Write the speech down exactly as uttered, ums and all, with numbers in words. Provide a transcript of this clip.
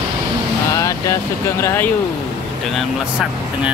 Ada Sugeng Rahayu dengan melesat dengan.